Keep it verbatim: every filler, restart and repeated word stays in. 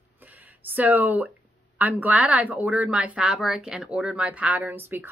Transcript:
So I'm glad I've ordered my fabric and ordered my patterns because